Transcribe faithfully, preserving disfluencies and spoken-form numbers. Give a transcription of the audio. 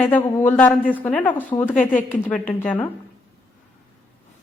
అయితే ఒక ఊలు దారం తీసుకుని ఒక సూదికి అయితే ఎక్కించి పెట్టించాను.